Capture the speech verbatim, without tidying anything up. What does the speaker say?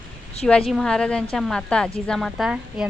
शिवाजी महाराजांच्या माता जिजामाता.